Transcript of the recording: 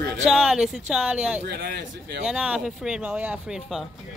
Charlie, see Charlie. You're not afraid, man. What you afraid for?